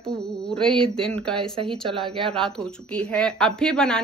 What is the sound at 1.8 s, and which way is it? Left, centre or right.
Speech, centre.